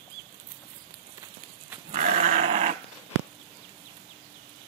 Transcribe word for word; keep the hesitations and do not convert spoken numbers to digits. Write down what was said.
(no speech)